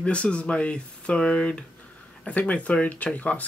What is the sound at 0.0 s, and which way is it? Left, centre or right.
Speech, centre.